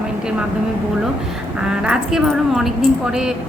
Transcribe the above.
কমেন্টের মাধ্যমে বলো। আর আজকে ভাবলাম অনেক দিন পরে।